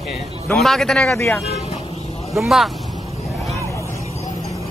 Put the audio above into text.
दुम्बा कितने का दिया? दुम्बा।